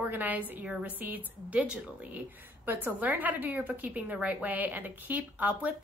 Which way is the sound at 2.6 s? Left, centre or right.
Right.